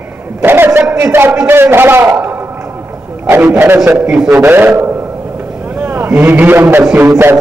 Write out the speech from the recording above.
धनशक्तीचा विजय झाला आणि धनशक्ती सोबत ईव्हीएम मशीनचा.